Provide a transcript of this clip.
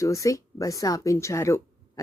చూసి బస్సు ఆపించారు.